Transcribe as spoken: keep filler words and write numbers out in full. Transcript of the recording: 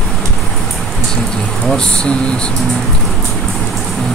This is the horse.